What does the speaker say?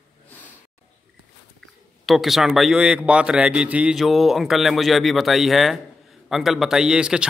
तो किसान भाइयों, एक बात रह गई थी जो अंकल ने मुझे अभी बताई है। अंकल बताइए इसके।